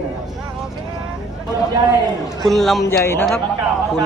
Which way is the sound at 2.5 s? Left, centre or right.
Centre.